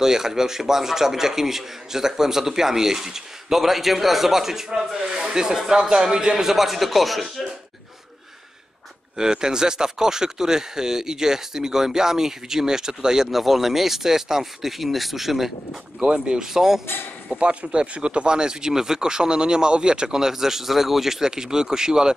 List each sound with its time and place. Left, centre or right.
0.0 s a man's voice: centre
9.1 s a man's voice: centre
16.0 s speech: right
16.3 s a man's voice: centre
17.4 s a man's voice: right